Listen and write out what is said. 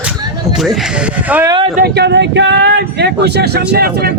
পুকুরে। দেখা দেখা 21-এর সামনে আছে।